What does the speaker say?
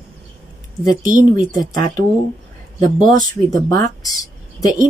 The teen with the tattoo, the boss with the box, the